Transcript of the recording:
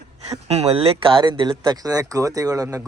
ಮಲ್ಲಿ ಕಾರಿಂದ ಇಳಿದ ತಕ್ಷಣ ಕೋತಿಗಳನ್ನು.